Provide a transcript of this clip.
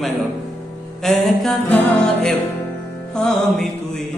Minor, একাকার, F, আমি তুই।